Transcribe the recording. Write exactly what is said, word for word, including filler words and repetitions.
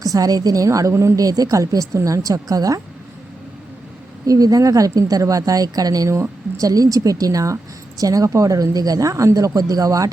ఒకసారి అయితే నేను అడుగు నుండి అయితే కలిపేస్తున్నాను చక్కగా. ఈ విధంగా కలిపిన తర్వాత ఇక్కడ నేను జల్లించి పెట్టిన శనగ పౌడర్ ఉంది కదా, అందులో కొద్దిగా వాటర్.